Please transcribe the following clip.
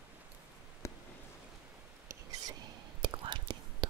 E se ti guardi intorno.